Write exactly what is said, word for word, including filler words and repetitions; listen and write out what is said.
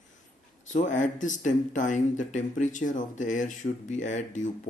So at this time, the temperature of the air should be at dew point.